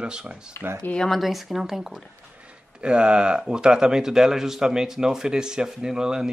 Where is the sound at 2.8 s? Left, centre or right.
Centre.